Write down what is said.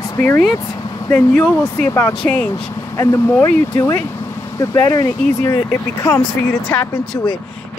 Experience, then you will see about change. And the more you do it, the better and the easier it becomes for you to tap into it.